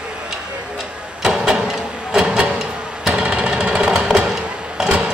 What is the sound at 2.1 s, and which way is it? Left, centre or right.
Printer, centre.